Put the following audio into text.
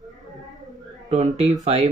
25.